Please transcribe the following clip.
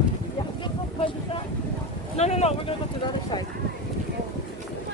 No, we're gonna go to the other side.